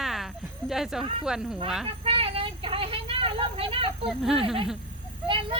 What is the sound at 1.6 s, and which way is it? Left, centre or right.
Speech, centre.